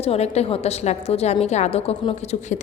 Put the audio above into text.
অনেকটাই হতাশ লাগতো যে আমি কি আদৌ কখনো কিছু খেতে।